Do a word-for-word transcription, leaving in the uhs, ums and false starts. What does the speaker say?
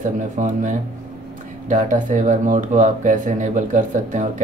अपने फ़ोन में data saver mode को आप कैसे इनेबल कर सकते हैं और।